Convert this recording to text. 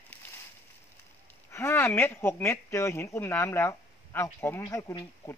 5 เมตร 6 เมตร เจอหินอุ้มน้ำแล้ว เอาผมให้คุณขุด